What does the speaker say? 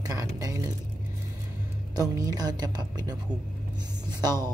การได้เลย ตรงนี้เราจะปรับเป็นอุณหภูมิ